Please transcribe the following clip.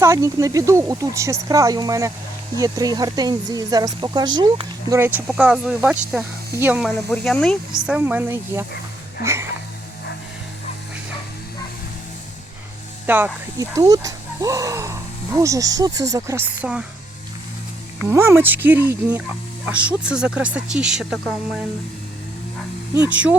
Розсадник не піду, отут ще з краю у мене є три гортензії, зараз покажу. До речі, показую, бачите, є в мене бур'яни, все в мене є. Так, і тут. О, Боже, що це за краса? Мамочки рідні, а що це за красотіща така в мене? Нічого.